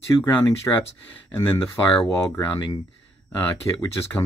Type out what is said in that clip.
Two grounding straps, and then the firewall grounding kit, which just comes